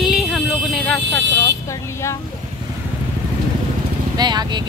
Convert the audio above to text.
हम लोगों ने रास्ता क्रॉस कर लिया। मैं आगे।